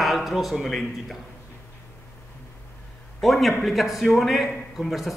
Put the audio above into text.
L'altro sono le entità. Ogni applicazione conversazione.